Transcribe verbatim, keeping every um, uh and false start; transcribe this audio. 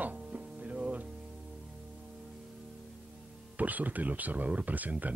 Pero... Por suerte el observador presenta.